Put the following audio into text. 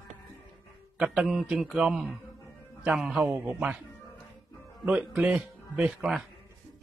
Kơtơ̆ng jơ̆ng kơm, čăm hâo gô ƀah. Đuĕ gleh, weh klah.